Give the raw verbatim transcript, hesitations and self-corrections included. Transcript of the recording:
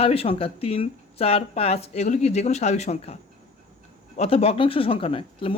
স্বাভাবিক সংখ্যা তিন, চার, পাঁচ, এগুলো কি যে কোনো স্বাভাবিক সংখ্যা, অর্থাৎ ভগ্নাংশ সংখ্যা নয়। তাহলে।